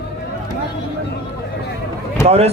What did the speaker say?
तोरे।